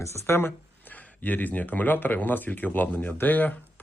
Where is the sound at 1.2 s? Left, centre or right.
Left.